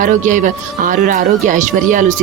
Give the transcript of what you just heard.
ఆరోగ్య ఐశ్వర్యాలు.